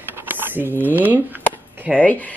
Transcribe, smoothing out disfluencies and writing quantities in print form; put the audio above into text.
Sì, ok.